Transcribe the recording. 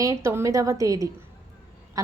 మే 9వ తేదీ.